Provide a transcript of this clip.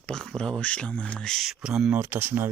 Bak bura boşlamış. Buranın ortasına.